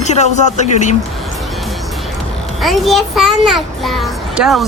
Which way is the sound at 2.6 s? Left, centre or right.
Centre.